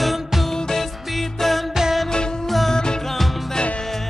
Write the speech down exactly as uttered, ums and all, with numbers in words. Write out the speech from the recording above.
To this beat and then run, come there.